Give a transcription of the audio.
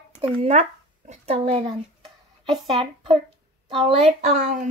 Did not put the lid on. I said put the lid on.